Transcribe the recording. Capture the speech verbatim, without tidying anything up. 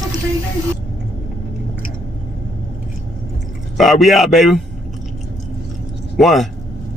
All right, we out, baby. One.